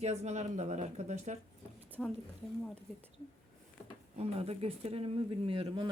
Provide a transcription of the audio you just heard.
Yazmalarım da var arkadaşlar. Bir tane de krem vardı, getireyim. Onları da gösterelim mi bilmiyorum. Onlar